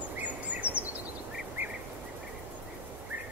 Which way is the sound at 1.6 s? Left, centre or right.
Right.